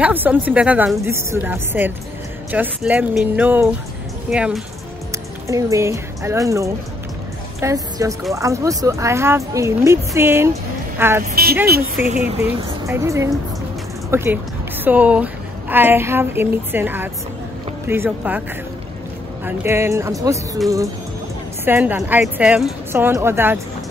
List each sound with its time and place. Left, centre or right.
0.0 s a woman's voice: centre
19.4 s a woman's voice: centre
21.6 s a woman's voice: centre